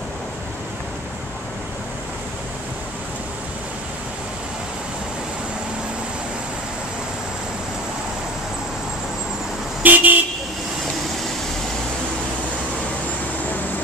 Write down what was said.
(no speech)